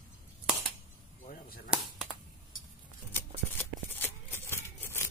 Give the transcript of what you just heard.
Banyak besar.